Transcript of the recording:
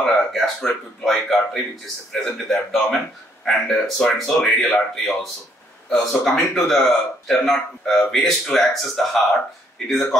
Gastroepiploic artery, which is present in the abdomen, and so and so radial artery also. So coming to the ways to access the heart, it is a